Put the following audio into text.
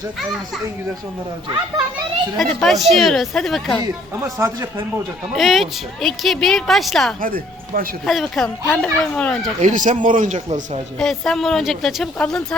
Hangisi en güzelse onları alacağız. Süremiz Hadi başlıyoruz. Hadi bakalım. Bir. Ama sadece pembe olacak, tamam mı 3, konsept? 2, 1 başla. Hadi başladık. Hadi bakalım. Pembe ve mor oyuncaklar. Eylül, sen mor oyuncakları sadece. Evet, sen mor oyuncakları çabuk. Ablanı.